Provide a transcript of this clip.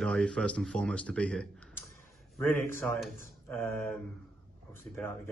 Are you first and foremost to be here? Really excited. Obviously been out of the